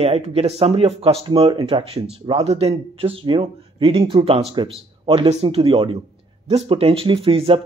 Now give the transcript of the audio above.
to get a summary of customer interactions rather than just, reading through transcripts or listening to the audio. This potentially frees up